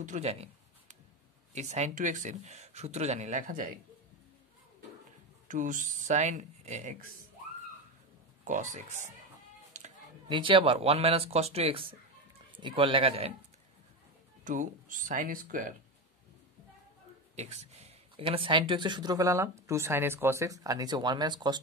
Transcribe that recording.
সূত্র জানি, এই সাইন টু এক্সের সূত্র জানি, লেখা যায় two sine x cos x। নিচে আবার one minus cos two x equal লেখা যায় two sine square x. এখানে সাইন টু এক্সের সূত্র ফেলালাম, two sine x cos x, আর নিচে one minus cos.